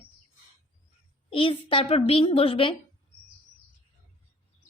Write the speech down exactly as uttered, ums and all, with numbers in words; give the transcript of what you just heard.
Is, তারপর being বসবে।